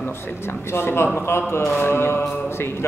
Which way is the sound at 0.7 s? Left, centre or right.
Left.